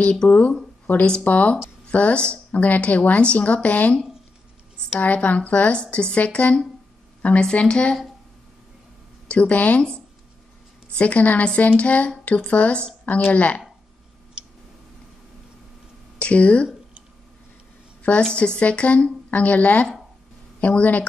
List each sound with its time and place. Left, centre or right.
0.0 s a woman's voice: centre
0.9 s a woman's voice: left
5.0 s a woman's voice: left
9.3 s a woman's voice: left
16.2 s a woman's voice: left
18.3 s a woman's voice: left